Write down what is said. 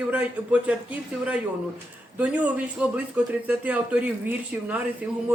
початківців району. До нього війшло близько 30 авторів віршів, нарисів,